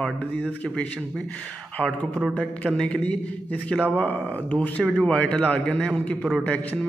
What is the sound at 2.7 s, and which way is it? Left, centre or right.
Speech, centre.